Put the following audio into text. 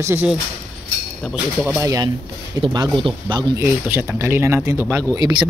Tapos ito kabayan, ito bago to, bagong air to siya. Tanggalin na natin to bago. Ibig sabihin